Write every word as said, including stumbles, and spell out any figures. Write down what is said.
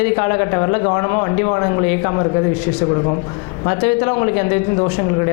காலகட்டம் வரல கவனமாக வண்டி வாகனங்களை இயக்காமல் இருக்கிறது விசேஷம் கொடுக்கும். மற்ற விதத்தில் உங்களுக்கு எந்த விதத்தையும் தோஷங்கள் கிடையாது.